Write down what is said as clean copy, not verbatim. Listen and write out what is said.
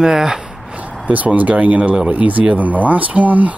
There. This one's going in a little easier than the last one.